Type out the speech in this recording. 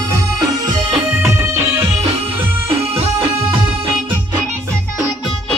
મહેનત કરશો તો તમે.